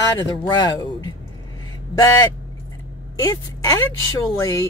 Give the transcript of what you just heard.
Of the road, but it's actually